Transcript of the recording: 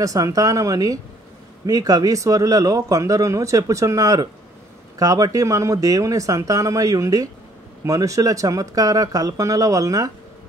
సంతానమని మీ కవీశ్వరులలో కొందరును చెప్పుచున్నారు. కాబట్టి మనము దేవుని సంతానమై ఉండి మనుషుల చమత్కార కల్పనల వలన